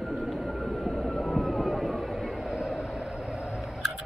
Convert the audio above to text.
(no speech)